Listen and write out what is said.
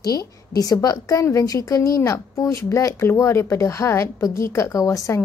Okay, disebabkan ventricle ni nak push blood keluar daripada heart pergi kat kawasan.